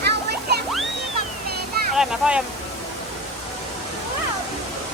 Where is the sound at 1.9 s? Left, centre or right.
Centre.